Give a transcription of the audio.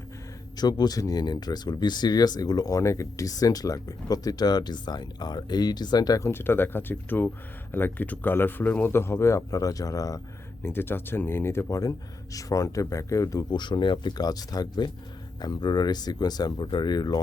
চোখ বুজে নিয়ে নিন ড্রেসগুলো। বি সিরিয়াস, এগুলো অনেক ডিসেন্ট লাগবে প্রতিটা ডিজাইন। আর এই ডিজাইনটা এখন যেটা দেখাচ্ছি একটু লাইক একটু কালারফুলের মধ্যে হবে। আপনারা যারা নিতে চাচ্ছেন নিয়ে নিতে পারেন। ফ্রন্টে ব্যাকে দু পোর্শনে আপনি কাজ থাকবে, embroidery, sequence embroidery.